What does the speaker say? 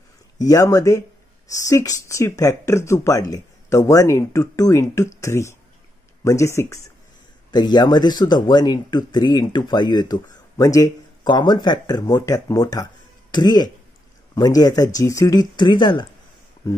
यामध्ये सिक्सची फॅक्टर तू पाडले तर 1 into 2 into 3 म्हणजे सिक्स. तर यामध्ये सुद्धा 1 into 3 into 5 येतो, म्हणजे कॉमन फॅक्टर मोठ्यात मोठा थ्री आहे, म्हणजे याचा GCD three झाला.